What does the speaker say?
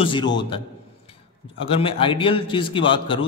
0 होता है। अगर मैं आइडियल चीज़ की बात करूँ।